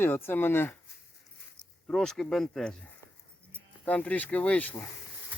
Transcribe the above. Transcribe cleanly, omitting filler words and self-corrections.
Оце мене трошки бентежить. Там трішки вийшло.